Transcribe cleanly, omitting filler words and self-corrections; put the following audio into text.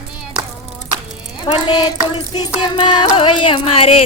જોશે. ભલે તુલસી શ્યામા હોય, મારે.